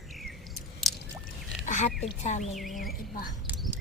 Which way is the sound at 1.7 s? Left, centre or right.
Left.